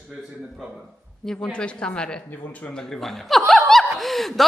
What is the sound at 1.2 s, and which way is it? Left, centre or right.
Speech, centre.